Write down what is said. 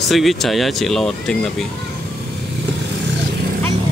Sriwijaya cek loading tapi.